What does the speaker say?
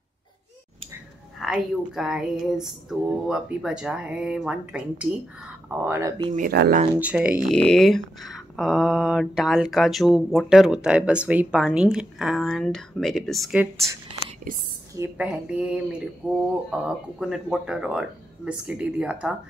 Hi you guys, तो अभी बजा है 1:20 और अभी मेरा लंच है ये दाल का जो वाटर होता है बस वही पानी एंड मेरे बिस्किट्स। इसके पहले मेरे को कोकोनट वाटर और बिस्किट ही दिया था।